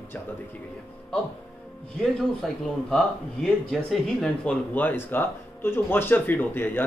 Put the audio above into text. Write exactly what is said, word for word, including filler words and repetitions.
ज़्यादा देखी गई है। अब ये जो साइक्लोन था, ये जैसे ही लैंडफॉल हुआ इसका, तो जो मॉइस्चर फीड होती है, यानी।